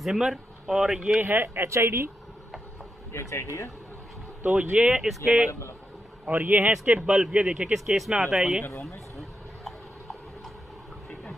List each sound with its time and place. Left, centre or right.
0.0 s speech: centre
1.2 s speech: right
3.1 s speech: left
4.7 s speech: centre
5.0 s speech: centre
6.2 s speech: right
6.7 s speech: centre
9.1 s a sound: centre